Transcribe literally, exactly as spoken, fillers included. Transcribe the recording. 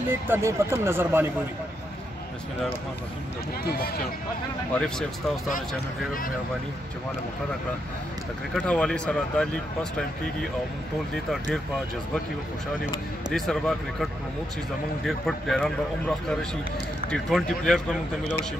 لیګ ته دی په کوم نظر باندې ګوري؟ بسم الله الرحمن الرحیم. د ټولو مخکې عارف صاحب، ستا او ستا د چینل ډېره مهرباني چې ماله موقع راکړه. د کرکټ حوالې سره دا لیګ first time کېږي او موږ ټول دې ته ډېر په جذبه کې یو، خوشحال یو. دې سره به کرکټ promote شي، زموږ ډېر پټ پلیران به هم راښکاره شي، T twenty players به موږ ته میلاو شي.